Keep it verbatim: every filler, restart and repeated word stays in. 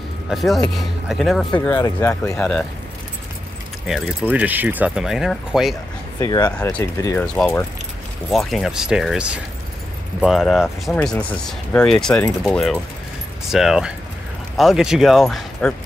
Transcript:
I feel like I can never figure out exactly how to, yeah, because Baloo just shoots at them. I can never quite figure out how to take videos while we're walking upstairs. But uh, for some reason, this is very exciting to Baloo. So I'll get you go, or.